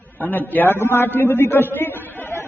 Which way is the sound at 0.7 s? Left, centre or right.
Left.